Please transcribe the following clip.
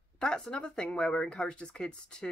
That's another thing where we're encouraged as kids to